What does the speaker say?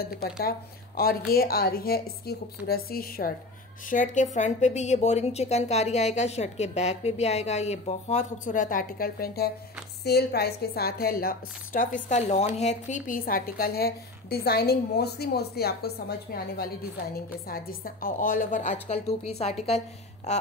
दुपट्टा। और ये आ रही है इसकी खूबसूरत सी शर्ट। शर्ट के फ्रंट पे भी ये बोरिंग चिकनकारी आएगा, शर्ट के बैक पे भी आएगा। ये बहुत खूबसूरत आर्टिकल प्रिंट है, सेल प्राइस के साथ है। स्टफ इसका लॉन है, 3 पीस आर्टिकल है। डिज़ाइनिंग मोस्टली आपको समझ में आने वाली डिज़ाइनिंग के साथ, जिसमें ऑल ओवर आजकल 2 पीस आर्टिकल।